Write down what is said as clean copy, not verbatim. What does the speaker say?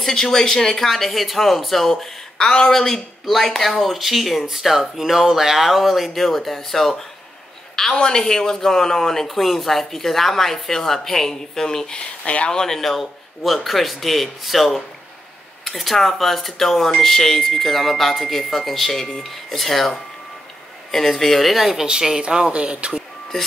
Situation, it kind of hits home. So I don't really like that whole cheating stuff, you know? Like, I don't really deal with that. So I want to hear what's going on in Queen's life because I might feel her pain, you feel me? Like, I want to know what Chris did. So it's time for us to throw on the shades because I'm about to get fucking shady as hell in this video. They're not even shades. I don't think a tweet. This